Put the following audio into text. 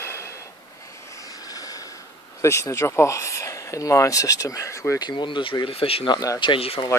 Fishing the drop off inline system, it's working wonders really, fishing that now, changing from a